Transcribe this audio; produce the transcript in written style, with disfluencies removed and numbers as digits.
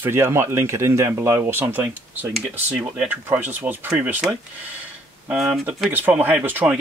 Video. I might link it in down below or something so you can get to see what the actual process was previously. The biggest problem I had was trying to